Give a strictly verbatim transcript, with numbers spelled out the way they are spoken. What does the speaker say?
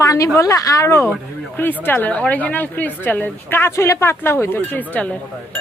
পানি বললে আরো ক্রিস্টালের, অরিজিনাল ক্রিস্টালের। কাজ হইলে পাতলা হইতো ক্রিস্টালের।